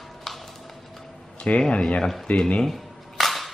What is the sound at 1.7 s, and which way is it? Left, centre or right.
Speech, left.